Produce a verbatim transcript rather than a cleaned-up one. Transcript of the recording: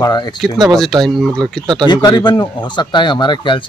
कितना बजे टाइम, मतलब कितना टाइम? ये करीबन हो सकता है हमारा ख्याल से।